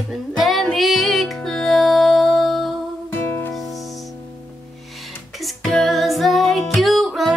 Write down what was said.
And let me close. 'Cause girls like you run.